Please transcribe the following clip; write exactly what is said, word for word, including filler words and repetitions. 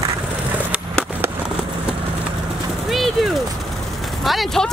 Redo. I didn't touch.